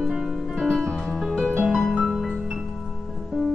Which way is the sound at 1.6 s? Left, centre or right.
Centre.